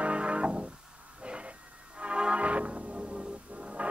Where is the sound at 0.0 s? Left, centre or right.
Right.